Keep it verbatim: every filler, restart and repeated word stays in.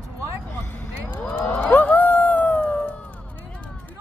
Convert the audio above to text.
좋아할 것 같은데?